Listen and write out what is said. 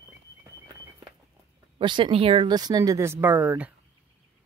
We're sitting here listening to this bird.